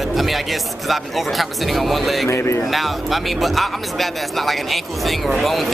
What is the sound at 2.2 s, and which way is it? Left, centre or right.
Speech, left.